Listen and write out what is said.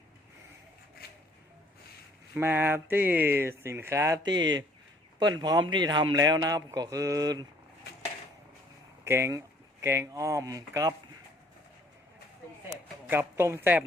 มาตี้สินค้าตี้เปิ้นพร้อมตี้ทำแล้วนะครับ ก็คือ แก๋งอ่อมกับ ต้มแซ่บครับผม กับต้มแซ่บ